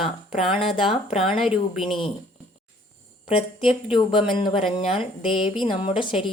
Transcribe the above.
പ്രാണദ പ്രാണരൂപിണി. പ്രത്യക് രൂപമെന്നു പറഞ്ഞാൽ ദേവി നമ്മുടെ